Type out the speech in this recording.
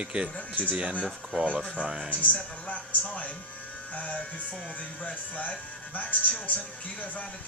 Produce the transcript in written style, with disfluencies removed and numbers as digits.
Make it to the end of qualifying. Set the lap time before the red flag. Max Chilton, Giedo van der